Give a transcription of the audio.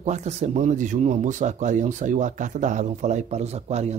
Quarta semana de junho, no almoço aquariano, saiu a carta da árvore. Vamos falar aí para os aquarianos.